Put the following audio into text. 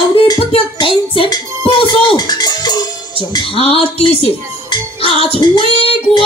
你不得定前部署，将他其实阿吹。